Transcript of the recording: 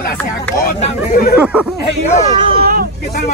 Se agotan. Ey, yo, ¿qué tal?